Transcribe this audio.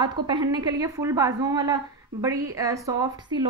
रात को पहनने के लिए फुल बाजुओं वाला बड़ी सॉफ्ट सी।